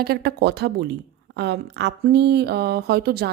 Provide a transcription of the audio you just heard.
একটা কথা বলি, আপনি হয়তো।